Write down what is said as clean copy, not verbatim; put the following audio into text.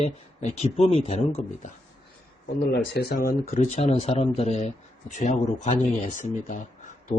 기쁨이 되는 겁니다. 오늘날 세상은 그렇지 않은 사람들의 죄악으로 관영했습니다.